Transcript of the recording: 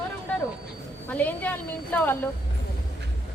ఎవరు ఉండరు. మళ్ళీ ఏం చేయాలి మీ ఇంట్లో వాళ్ళు?